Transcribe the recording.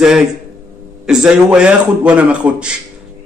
إزاي هو ياخد وأنا ما اخدش؟